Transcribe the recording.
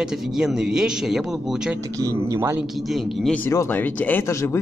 Офигенные вещи, а я буду получать такие немаленькие деньги. Не, серьезно, ведь это же.